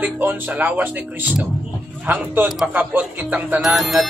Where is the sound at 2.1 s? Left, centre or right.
Right.